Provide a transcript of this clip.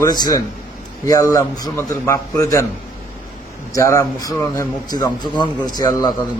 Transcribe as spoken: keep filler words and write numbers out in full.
বলেছিলেন, ইয়া আল্লাহ, মুসলমানদের মাফ করে দেন, যারা মুসলমান হয়ে মুক্তিযুদ্ধে অংশগ্রহণ করেছে, আল্লাহ তাদের।